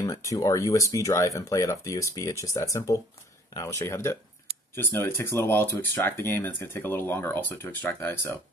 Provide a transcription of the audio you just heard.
To our USB drive and play it off the USB. It's just that simple. I will show you how to do it. Just note, it takes a little while to extract the game, and it's going to take a little longer also to extract the ISO.